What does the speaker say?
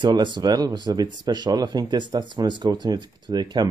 As well, which is a bit special. I think that's when it's go to the camera.